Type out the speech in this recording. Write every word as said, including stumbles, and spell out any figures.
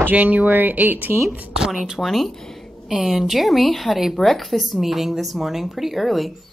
January eighteenth, twenty twenty, and Jeremy had a breakfast meeting this morning pretty early.